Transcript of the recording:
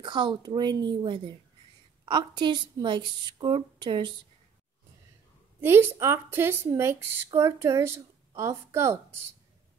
Cold, rainy weather. Artists make sculptures. These artists make sculptures of goats.